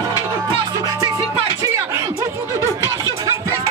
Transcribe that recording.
Fundo do poço, sem simpatia. No fundo do poço eu fiz.